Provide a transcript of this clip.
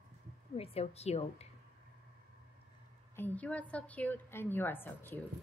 You're so cute. And you are so cute, and you are so cute.